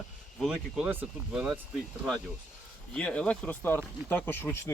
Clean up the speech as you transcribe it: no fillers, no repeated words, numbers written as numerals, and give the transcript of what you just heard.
Великі колеса, тут 12 радіус. Є електростарт і також ручний.